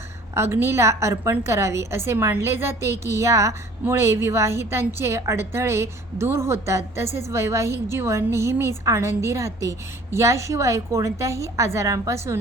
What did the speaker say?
अग्नीला अर्पण करावे. असे मानले जाते की यामुळे विवाहितांचे अडथळे दूर होतात, तसेच वैवाहिक जीवन नेहमीच आनंदी राहते. याशिवाय कोणत्याही आजारांपासून.